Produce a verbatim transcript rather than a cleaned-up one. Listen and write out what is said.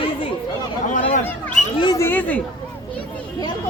Easy easy easy.